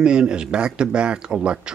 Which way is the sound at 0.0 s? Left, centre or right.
Centre.